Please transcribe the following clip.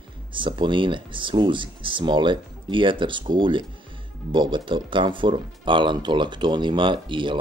Saponine, sluzi, smole i etarsko ulje, bogato kamforom, alantolaktonima i.